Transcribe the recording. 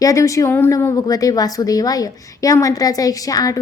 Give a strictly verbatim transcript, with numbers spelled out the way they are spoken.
या दिवशी ओम नमो भगवते वासुदेवाय या मंत्राचा एकशे आठ.